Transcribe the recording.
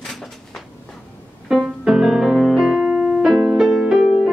(no speech)